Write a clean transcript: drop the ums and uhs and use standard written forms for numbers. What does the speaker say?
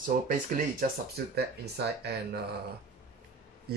So basically, you just substitute that inside and.